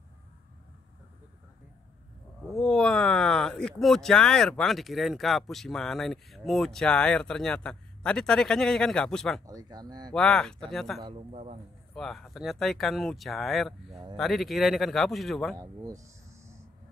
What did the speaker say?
Wah, mujair Bang, dikirain gabus gimana ini? Mujair ternyata. Tadi tarikannya kayak ikan gabus Bang. Tarikannya wah, ternyata lumba-lumba Bang. Wah, ternyata ikan mujair. Tadi dikirain ikan gabus itu Bang. Gabus.